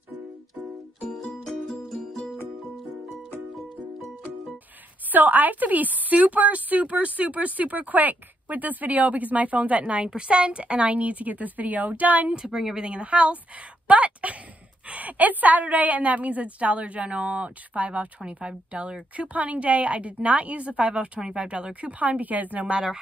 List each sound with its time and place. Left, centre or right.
1.1 s music: centre
5.1 s a woman's voice: right
12.4 s a woman's voice: centre
12.8 s a woman's voice: right
19.1 s a woman's voice: right
22.0 s a woman's voice: right
22.7 s speech: right